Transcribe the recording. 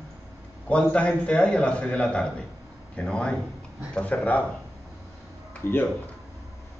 ¿Cuánta gente hay a las 6 de la tarde? Que no hay. Está cerrado. Y yo.